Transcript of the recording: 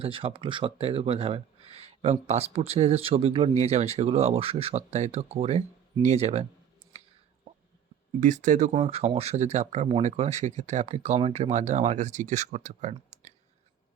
সবগুলো সত্যায়িত করে যাবেন এবং পাসপোর্ট সাইজের ছবিগুলো নিয়ে যাবেন, সেগুলো অবশ্যই সত্যায়িত করে নিয়ে যাবেন। বিস্তারিত কোনো সমস্যা যদি আপনারা মনে করেন, সেক্ষেত্রে আপনি কমেন্টের মাধ্যমে আমার কাছে জিজ্ঞেস করতে পারেন।